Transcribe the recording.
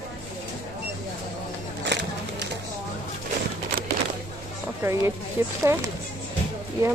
Okay, ये chips है। ये।